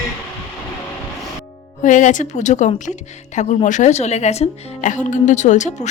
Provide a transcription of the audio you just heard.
হয়ে গেছে পুজো কমপ্লিট, ঠাকুর মশাইও চলে গেছেন। এখন কিন্তু চলছে।